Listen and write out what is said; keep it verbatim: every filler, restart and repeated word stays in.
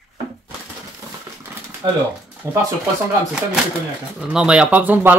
Alors, on part sur trois cents grammes, c'est ça, monsieur Cognac, hein? Non, mais il n'y a pas besoin de balance.